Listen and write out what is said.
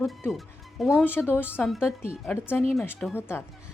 मृत्यू, वंशदोष, संतती अडचणी नष्ट होतात.